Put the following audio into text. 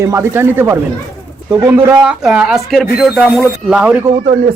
এই মাদিটা নিতে পারবেন। তো বন্ধুরা, আজকের ভিডিওটা মূলত লাহোরি কবুতর নিয়ে।